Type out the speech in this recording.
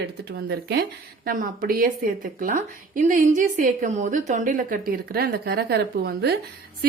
எடுத்துட்டு வந்திருக்கேன். நம்ம அப்படியே சேர்த்துக்கலாம். இந்த இஞ்சி சேர்க்கும் போது தொண்டையில கட்டி இருக்கிற அந்த கரகரப்பு வந்து